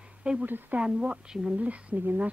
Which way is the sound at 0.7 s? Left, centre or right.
Right.